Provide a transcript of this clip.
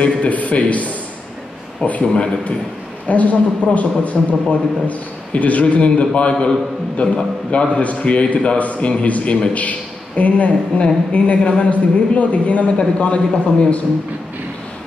The face of humanity. Έσωσαν το πρόσωπο της ανθρωπότητας. It is written in the Bible that God has created us in His image. Ναι, είναι γραμμένο στη βίβλο ότι γίναμε κατ' εικόνα και καθ' ομοίωση.